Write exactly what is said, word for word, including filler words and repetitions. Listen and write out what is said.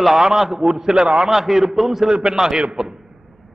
ஆணாக ஒரு சிலர் ஆணாக இருப்பதும் சிலர் பெண்ணாக இருப்பதும்.